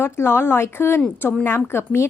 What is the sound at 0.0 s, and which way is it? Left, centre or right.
A woman's voice, left.